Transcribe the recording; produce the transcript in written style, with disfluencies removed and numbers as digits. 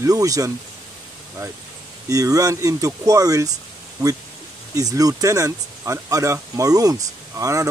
Disillusioned, right, he ran into quarrels with his lieutenants and other Maroons.